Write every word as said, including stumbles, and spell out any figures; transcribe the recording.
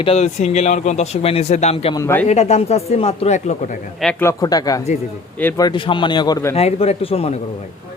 এটা যদি সিঙ্গেল আমার কোনো দর্শক ভাই নিচে দাম কেমন ভাই? এটা দাম চাচ্ছি মাত্র এক লক্ষ টাকা। এক লক্ষ টাকা। জি জি জি। এরপর একটু সম্মানীয় করবেন? হ্যাঁ, এরপর একটু সম্মান করবো ভাই।